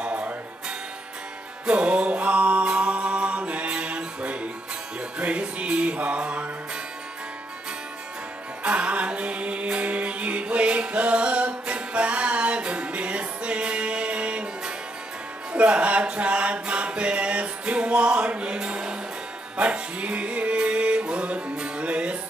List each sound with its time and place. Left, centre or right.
0.0 s music: right
8.6 s music: right
15.5 s music: right